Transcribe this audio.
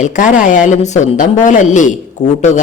അയൽക്കാരായാലും സ്വന്തം പോലല്ലേ. കൂട്ടുകാർ.